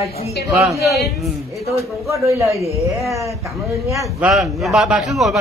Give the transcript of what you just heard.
Chị Vâng. Thì tôi cũng có đôi lời để cảm ơn nhé. Vâng, bà cứ ngồi.